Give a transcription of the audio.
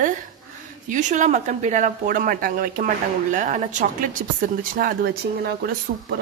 யூஸ்வலாக மக்கன் பீடாலாம் போட மாட்டாங்க, வைக்க மாட்டாங்க உள்ள. ஆனால் சாக்லேட் சிப்ஸ் இருந்துச்சுன்னா அது வச்சிங்கன்னா கூட சூப்பராக.